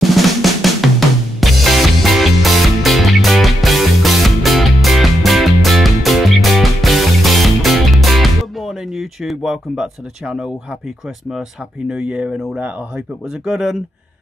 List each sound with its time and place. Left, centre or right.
0.0 s drum: centre
11.9 s speech: centre
12.5 s speech: right
13.3 s speech: centre